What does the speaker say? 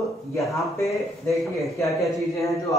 यहाँ पे देखिए क्या क्या चीजें हैं जो।